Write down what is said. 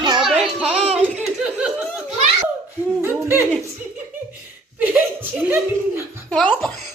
খাবে, খাও। 2 মিনিট।